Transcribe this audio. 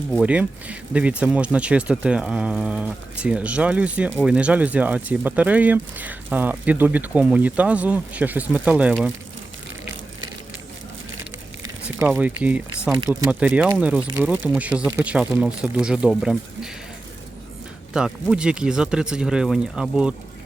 Наборі. Дивіться, можна чистити ці жалюзі, ой, не жалюзі, а ці батареї під обідком унітазу, ще щось металеве. Цікаво, який сам тут матеріал, не розберу, тому що запечатано все дуже добре. Так, будь-який за 30 гривень або.